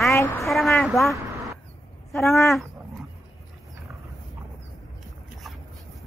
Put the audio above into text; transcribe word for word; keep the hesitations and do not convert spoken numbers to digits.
아이, 사랑아, 놔. 사랑아.